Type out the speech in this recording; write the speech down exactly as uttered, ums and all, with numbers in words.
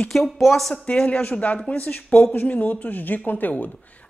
E que eu possa ter lhe ajudado com esses poucos minutos de conteúdo.